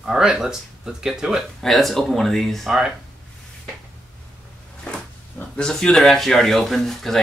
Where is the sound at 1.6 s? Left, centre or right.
Centre.